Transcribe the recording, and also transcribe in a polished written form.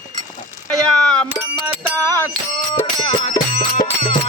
या ममता सोड आता.